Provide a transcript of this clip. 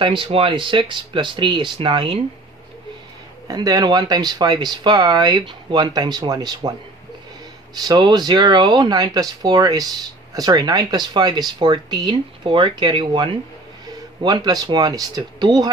Times 1 is 6, plus 3 is 9. And then 1 times 5 is 5, 1 times 1 is 1. So 0, 9 plus 4 is, sorry, 9 plus 5 is 14, 4 carry 1, 1 plus 1 is 2.